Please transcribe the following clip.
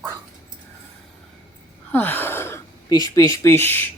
Fish, fish, fish.